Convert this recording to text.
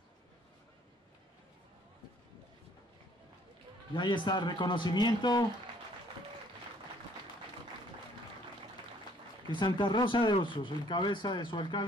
Y ahí está el reconocimiento que Santa Rosa de Osos, en cabeza de su alcalde.